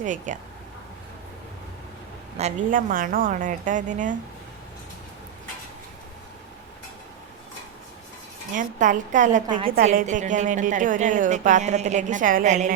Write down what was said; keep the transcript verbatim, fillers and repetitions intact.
വെക്കാം. നല്ല മണമാണ് കേട്ടോ ഇതിന്. ഞാൻ തൽക്കാലത്തേക്ക് തലയിൽ തേക്കാൻ വേണ്ടിയിട്ട് ഒരു പാത്രത്തിലേക്ക് ശകലം എണ്ണ.